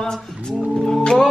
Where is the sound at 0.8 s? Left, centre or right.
Centre.